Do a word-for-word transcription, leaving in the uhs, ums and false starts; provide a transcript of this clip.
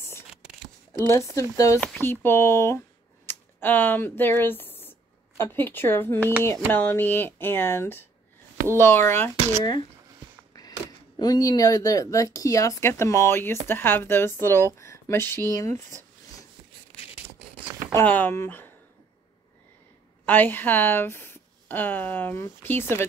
List of those people. Um, there is a picture of me, Melanie, and Laura here. When you know the, the kiosk at the mall used to have those little machines. Um, I have um piece of a